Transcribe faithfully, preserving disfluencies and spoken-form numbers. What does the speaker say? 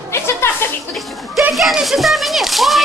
Не читай тобі, куди сюди. Таке не читай мені! Ой!